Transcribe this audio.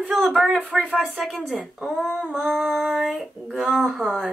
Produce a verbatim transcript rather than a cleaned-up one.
Feel the burn at forty-five seconds in. Oh my god.